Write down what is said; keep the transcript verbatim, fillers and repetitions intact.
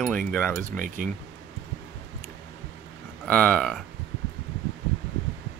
That I was making. Uh,